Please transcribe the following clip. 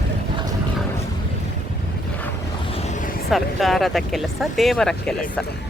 ಸರ್ಕಾರದ ಕೆಲಸ ದೇವರ ಕೆಲಸ.